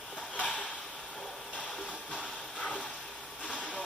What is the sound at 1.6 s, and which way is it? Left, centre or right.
Music, left.